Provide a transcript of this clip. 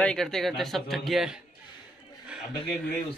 करते करते सब थक गया है।